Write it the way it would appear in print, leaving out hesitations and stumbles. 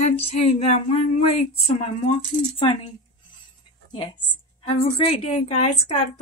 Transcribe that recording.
I had to tell you that I'm wearing weights, so I'm walking funny. Yes. Have a great day, guys. God bless.